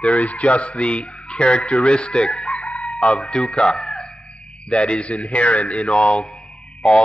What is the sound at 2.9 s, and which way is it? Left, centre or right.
Speech, centre.